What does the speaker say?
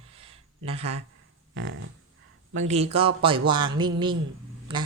นะคะ บางทีก็ปล่อยวางนิ่งๆนะ